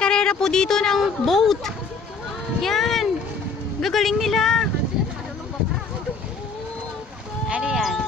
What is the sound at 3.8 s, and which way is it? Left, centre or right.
Speech, centre.